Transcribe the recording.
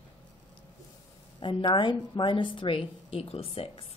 And 9 minus 3 equals 6.